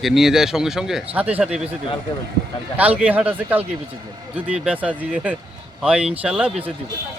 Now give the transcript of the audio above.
কে নিয়ে যায় সঙ্গে সঙ্গে? সাথে সাথে বেঁচে দিব। কালকে হাট আছে, কালকে বেঁচে দিব। যদি বেচা হয় ইনশাল্লাহ বেঁচে দিব।